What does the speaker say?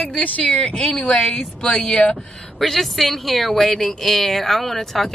This year anyways, but yeah, we're just sitting here waiting, and I don't want to talk.